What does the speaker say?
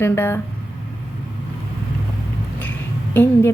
എന്റെ.